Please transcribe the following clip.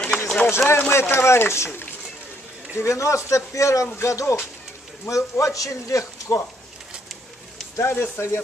Уважаемые товарищи, в 91 году мы очень легко сдали Совет.